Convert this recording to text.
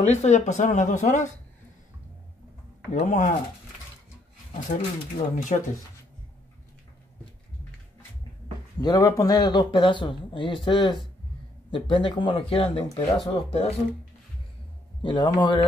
Listo, ya pasaron las 2 horas. Y vamos a hacer los mixiotes. Yo le voy a poner de 2 pedazos. Ahí ustedes, depende cómo lo quieran, de un pedazo, 2 pedazos. Y le vamos a agregar.